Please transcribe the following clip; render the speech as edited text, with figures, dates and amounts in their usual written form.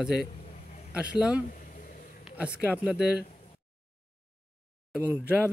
মাঝে আসলাম আজকে আপনাদের এবং।